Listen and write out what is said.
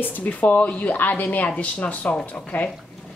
Before you add any additional salt, okay?